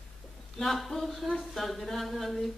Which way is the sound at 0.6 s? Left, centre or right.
Centre.